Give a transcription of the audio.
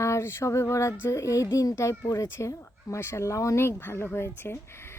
আর শবে বরাত এই দিনটাই পড়েছে, মাশাআল্লাহ অনেক ভালো হয়েছে।